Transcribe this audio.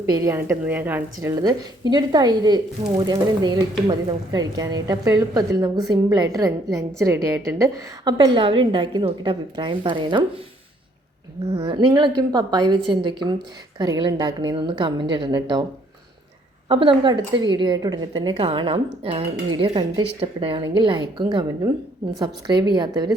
ഉപ്പേരിയാണ് കേട്ടോ ഇന്ന് ഞാൻ കാണിച്ചിട്ടുള്ളത്. ഇനി ഒരു തൈര്, മോര് അങ്ങനെ എന്തെങ്കിലും ഒക്കെ മതി നമുക്ക് കഴിക്കാനായിട്ട്. അപ്പോൾ എളുപ്പത്തിൽ നമുക്ക് സിമ്പിളായിട്ട് ലഞ്ച് റെഡി ആയിട്ടുണ്ട്. അപ്പോൾ എല്ലാവരും ഉണ്ടാക്കി നോക്കിയിട്ട് അഭിപ്രായം പറയണം. നിങ്ങളൊക്കെയും പപ്പായ വെച്ച് എന്തൊക്കെയും കറികൾ ഉണ്ടാക്കണേന്നൊന്ന് കമൻറ്റ് ഇടണം കേട്ടോ. അപ്പോൾ നമുക്ക് അടുത്ത വീഡിയോ ആയിട്ട് ഉടനെ തന്നെ കാണാം. വീഡിയോ കണ്ട് ഇഷ്ടപ്പെടുകയാണെങ്കിൽ ലൈക്കും കമൻറ്റും സബ്സ്ക്രൈബ് ചെയ്യാത്തവർ.